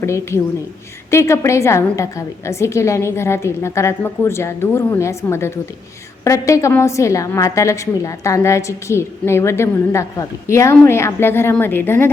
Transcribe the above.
कपडे ठेवू नये, ते कपडे जाळून टाकावे. असे केल्याने घरातील नकारात्मक ऊर्जा दूर होण्यास मदत होते. प्रत्येक अमावस्येला माता लक्ष्मीला तांदळाची खीर नैवेद्य म्हणून दाखवावी. यामुळे आपल्या घरामध्ये धन.